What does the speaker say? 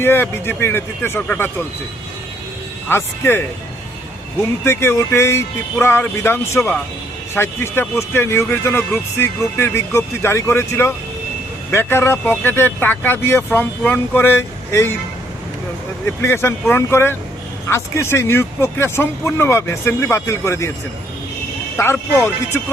বিজেপির নেতৃত্বে সরকারটা চলছে। আজকে ঘুম থেকে উঠেই ত্রিপুরার বিধানসভা 37টা পোস্টে নিয়োগের জন্য group C, group ডির বিজ্ঞপ্তি জারি করেছিল। বেকাররা পকেটে টাকা দিয়ে ফর্ম পূরণ করে, এই অ্যাপ্লিকেশন পূরণ করে। আজকে সেই নিয়োগ প্রক্রিয়া সম্পূর্ণভাবে অ্যাসেম্বলি বাতিল করে দিয়েছেন। তারপর কিছুক্ষণ।